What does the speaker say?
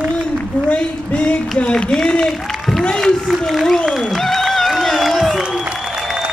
One great, big, gigantic praise to the Lord. Isn't that awesome?